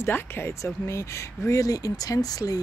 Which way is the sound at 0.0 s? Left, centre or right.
Left.